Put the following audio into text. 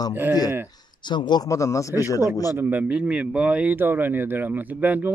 Bu diye. Sen korkmadan nasıl Hiç becerdin bu işi? korkmadım ben, bilmiyorum. Bana iyi davranıyordu rahmetli. Ben de.